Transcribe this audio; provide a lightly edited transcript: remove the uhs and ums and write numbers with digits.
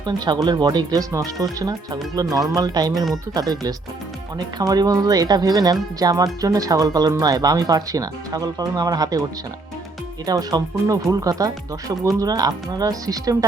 ছাগলের body glaze নষ্ট হচ্ছে না, ছাগলগুলো নর্মাল টাইমের মধ্যে তাদের গ্লেজ থাকে। অনেক খামারি বন্ধুরা এটা ভেবে নেন যে আমার জন্য ছাগল পালন নয় বা আমি পারছি না, ছাগল পালন আমার হাতে হচ্ছে না। এটা সম্পূর্ণ ভুল কথা। দর্শক বন্ধুরা, আপনারা সিস্টেমটা